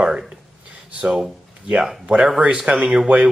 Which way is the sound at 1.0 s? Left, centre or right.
Centre.